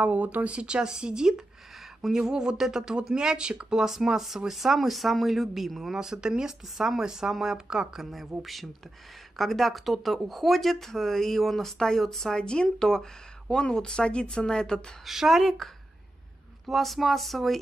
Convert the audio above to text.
Вот он сейчас сидит, у него вот этот вот мячик пластмассовый самый-самый любимый. У нас это место самое-самое обкаканное, в общем-то. Когда кто-то уходит и он остается один, то он вот садится на этот шарик пластмассовый.